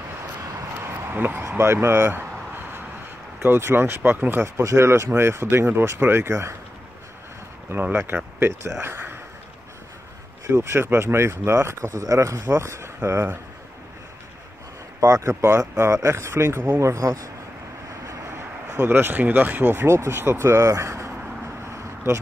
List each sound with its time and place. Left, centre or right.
0.8 s a sound: right
3.4 s speech: right
7.7 s speech: right
8.8 s a sound: right
10.4 s speech: right
15.0 s speech: right
16.8 s speech: right
18.7 s speech: right
21.6 s vehicle: right